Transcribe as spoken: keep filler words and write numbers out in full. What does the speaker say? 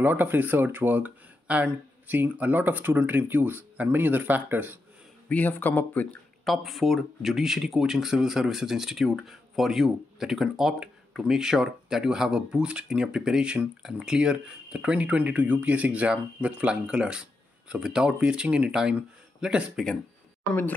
A lot of research work and seeing a lot of student reviews and many other factors, we have come up with top four Judiciary Coaching Civil Services Institute for you that you can opt to make sure that you have a boost in your preparation and clear the twenty twenty-two U P S C exam with flying colors. So without wasting any time, let us begin.